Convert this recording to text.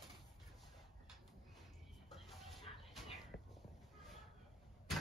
Let me out of here.